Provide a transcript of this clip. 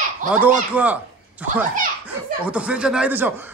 窓枠は、落とせじゃないでしょ。